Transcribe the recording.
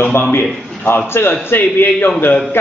用方便。好，这边用的。